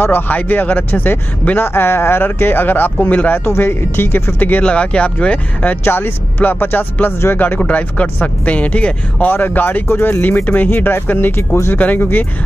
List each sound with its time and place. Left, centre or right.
0.0 s speech: left
3.4 s speech: left
11.7 s speech: left